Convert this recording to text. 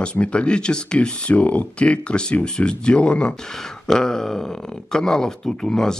Металлический, все окей, красиво все сделано. Каналов тут у нас.